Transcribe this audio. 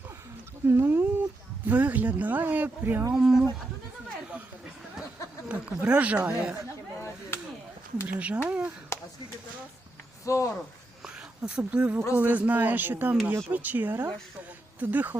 Ну, виглядає прямо так, вражає. Вражає. 40. Особливо, коли знаєш, що там є печера, туди.